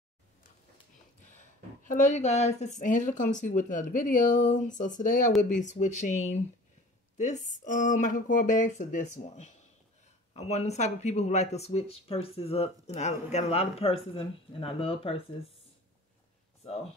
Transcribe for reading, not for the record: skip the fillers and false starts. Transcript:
Hello you guys, this is Angela coming to you with another video. So today I will be switching this Michael Kors bag to this one. I'm one of the type of people who like to switch purses up, and I got a lot of purses and I love purses. So